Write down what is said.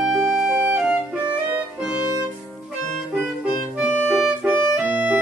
(no speech)